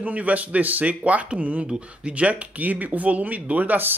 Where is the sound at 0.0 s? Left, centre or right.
Right.